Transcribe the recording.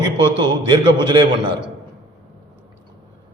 ఊగిపోతూ దీర్ఘభుజులై ఉన్నారు.